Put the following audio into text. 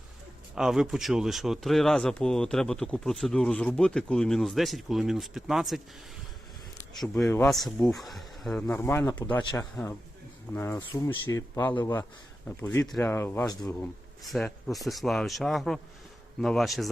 А ви почули, що три рази треба таку процедуру зробити, коли мінус 10, коли мінус 15, щоб у вас був нормальна подача суміші, палива, повітря в ваш двигун. Все, Ростиславич Агро на ваші.